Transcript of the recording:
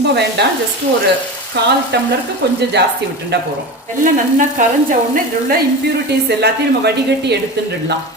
ரொம்ப வேண்டாம், ஜஸ்ட் ஒரு கால் டம்ளருக்கு கொஞ்சம் ஜாஸ்தி விட்டுண்டா போகிறோம். எல்லாம் நல்லா கரைஞ்ச உடனே இதில் உள்ள இம்பியூரிட்டிஸ் எல்லாத்தையும் நம்ம வடிகட்டி எடுத்துட்டுடலாம்.